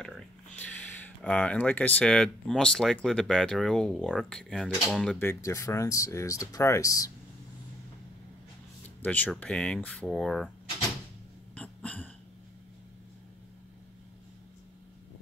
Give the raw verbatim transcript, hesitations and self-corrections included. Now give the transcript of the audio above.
Uh, and like I said, most likely the battery will work, and the only big difference is the price that you're paying for.